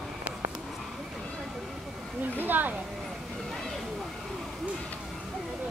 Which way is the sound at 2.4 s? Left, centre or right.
Right.